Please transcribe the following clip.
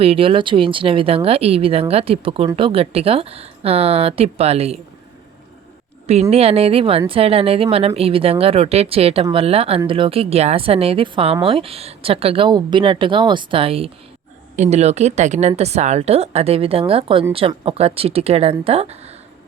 వీడియోలో చూపించిన విధంగా ఈ విధంగా తిప్పుకుంటూ గట్టిగా తిప్పాలి. పిండి అనేది వన్ సైడ్ అనేది మనం ఈ విధంగా రొటేట్ చేయటం వల్ల అందులోకి గ్యాస్ అనేది ఫామ్ అయి చక్కగా ఉబ్బినట్టుగా వస్తాయి. ఇందులోకి తగినంత సాల్ట్, అదేవిధంగా కొంచెం ఒక చిటికెడంత.